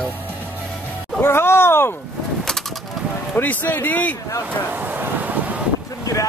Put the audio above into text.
We're home! What do you say, D? Couldn't get out.